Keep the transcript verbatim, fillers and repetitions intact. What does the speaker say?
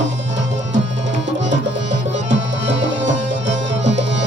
(no speech)